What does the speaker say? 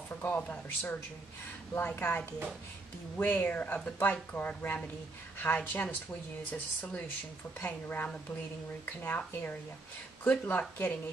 For gallbladder surgery, like I did. Beware of the BiteGuard remedy hygienist will use as a solution for pain around the bleeding root canal area. Good luck getting a